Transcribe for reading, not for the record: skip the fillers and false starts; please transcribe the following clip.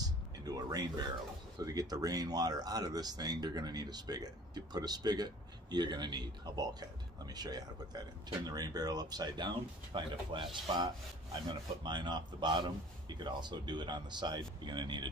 Into a rain barrel. So to get the rainwater out of this thing, you're going to need a spigot. You put a spigot, you're going to need a bulkhead. Let me show you how to put that in. Turn the rain barrel upside down, find a flat spot. I'm going to put mine off the bottom. You could also do it on the side. You're going to need a